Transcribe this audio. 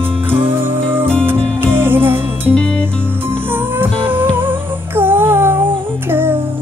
Complicated. Complicated.